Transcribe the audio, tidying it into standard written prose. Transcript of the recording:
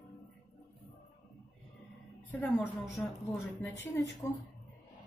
Сюда можно уже ложить начиночку.